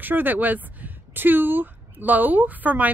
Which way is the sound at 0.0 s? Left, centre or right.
Right.